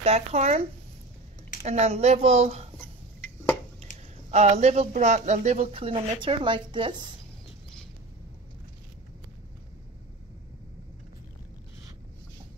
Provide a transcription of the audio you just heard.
Back arm, and then level clinometer like this.